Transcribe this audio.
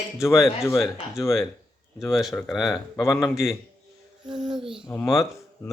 জুবাইর, জুবাইর, জুবাইর, জুবাইর সরকার। হ্যাঁ, বাবার নাম কি? মোহাম্মদ।